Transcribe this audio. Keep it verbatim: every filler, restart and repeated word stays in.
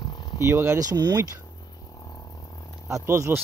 E eu agradeço muito a todos vocês.